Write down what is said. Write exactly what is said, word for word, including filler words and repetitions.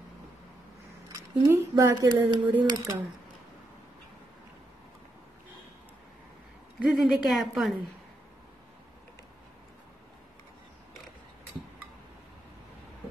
ഇനി ബാക്കിയുള്ളതും കൂടി വെക്കാം. ഇത് ഇതിന്റെ ക്യാപ്പാണ്.